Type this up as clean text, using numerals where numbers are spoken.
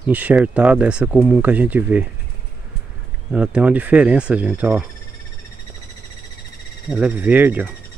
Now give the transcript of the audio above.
Enxertada, essa comum que a gente vê. Ela tem uma diferença, gente, ó. Ela é verde, ó.